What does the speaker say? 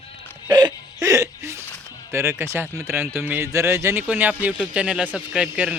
तर कशा आहात मित्रांनो तुम्ही? जर ज्यांनी कोणी आपल्या यूट्यूब चॅनलला सबस्क्राईब केलं.